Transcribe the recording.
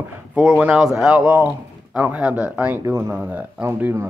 For when I was an outlaw, I don't have that. I ain't doing none of that. I don't do none.